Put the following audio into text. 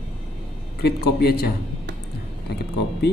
Create copy aja. Nah, kita create copy.